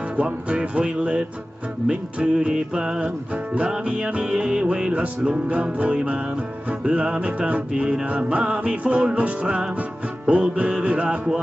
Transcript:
Quand pöi vò in let, m'intüri i pan, la mia miee la slonga un pò i man, la me tampina, ma mi fo ël nostran, o beuve l'acqua.